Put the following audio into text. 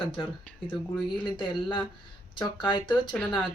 ಅಂತವ್ರು. ಇದು ಗುಳಿಗಿಲಿಂತ ಎಲ್ಲ ಚೊಕ್ಕ ಆಯ್ತು, ಚಲೋನ.